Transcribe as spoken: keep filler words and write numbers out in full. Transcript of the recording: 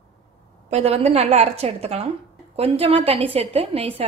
இப்போ இதை வந்து நல்லா அரைச்சி எடுத்துக்கலாம். கொஞ்சமாக தண்ணி சேர்த்து நைஸாக.